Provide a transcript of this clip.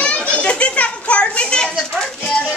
Does this have a card with it?